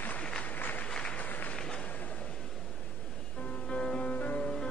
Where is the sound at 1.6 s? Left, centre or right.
Centre.